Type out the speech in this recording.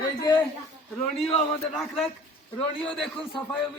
এই যে রনিও আমাদের রাখ রাখ, রনিও দেখুন সাফাই।